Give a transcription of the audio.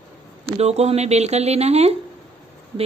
Dough को हमें bell कर लेना है।